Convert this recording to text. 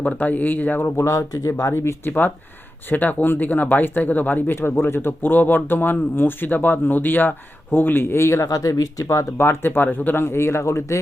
পারে। তাই এই যে জায়গাগুলো বলা হচ্ছে যে ভারী বৃষ্টিপাত, সেটা কোন দিকে না 22 তারিখে তো ভারী বৃষ্টিপাত বলেছে, তো পূর্ব বর্ধমান, মুর্শিদাবাদ, নদিয়া, হুগলি এই এলাকাতে বৃষ্টিপাত বাড়তে পারে। সুতরাং এই এলাকাগুলিতে।